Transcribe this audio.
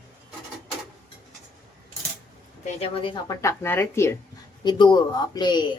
त्याच्यामध्येच आपण टाकणार आहे तीळ. हे आपले.